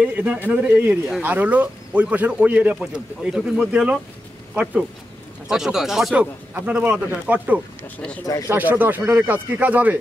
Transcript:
এনাদের এই এরিয়া আর হলো ওই পাশের ওই এরিয়া পর্যন্ত, এইটুকুর মধ্যে হলো কটুক কটুক আপনারা বলা দরকার, কটুক 410 মিটারের কাজ। কি কাজ হবে?